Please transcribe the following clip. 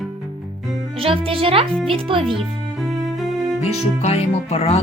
Жовтий жираф відповів. Ми шукаємо пораду.